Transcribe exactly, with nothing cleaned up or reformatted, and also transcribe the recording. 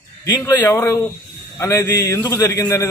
దీంట్లో ఎవరు అనేది ఎందుకు జరిగింది అనేది.